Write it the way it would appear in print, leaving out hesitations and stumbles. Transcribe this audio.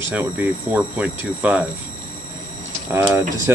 Would be 4.25. Just